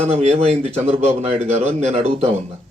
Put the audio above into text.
ఏమైంది చంద్రబాబు నాయుడు గారు అని నేను అడుగుతా ఉన్నా.